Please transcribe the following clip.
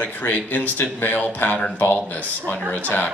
To create instant male pattern baldness on your attack.